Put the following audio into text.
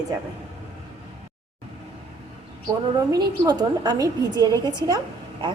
যাবে। 15 মিনিট মতন আমি ভিজিয়ে রেখেছিলাম।